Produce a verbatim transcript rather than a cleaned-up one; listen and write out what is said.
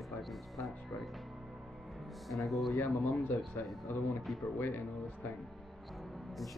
Five minutes past, right? And I go, yeah, my mum's outside. I don't want to keep her waiting all this time. And she